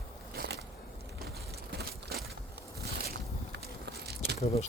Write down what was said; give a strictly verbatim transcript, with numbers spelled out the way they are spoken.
Ciekawe,